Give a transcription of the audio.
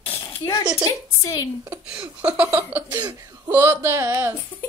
Your tits in. What the hell?